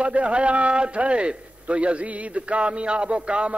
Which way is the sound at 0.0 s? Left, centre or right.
Right.